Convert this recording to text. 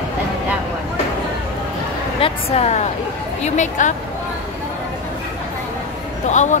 And that one. That's, you make up to our.